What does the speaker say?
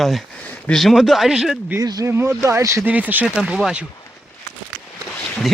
Біжимо далі, біжимо далі. Дивіться, що я там побачив.